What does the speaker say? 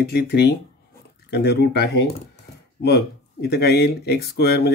इथली थ्री, कारण ते रूट आहे. मग इथं काय येईल? एक्स स्क्वेअर म्हणजे.